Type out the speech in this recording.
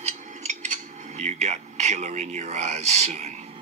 You got killer in your eyes, son.